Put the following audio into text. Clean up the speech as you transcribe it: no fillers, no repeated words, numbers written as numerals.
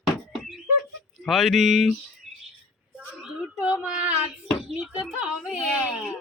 হয়নি। দুটো মাছ নিতে তো হবে।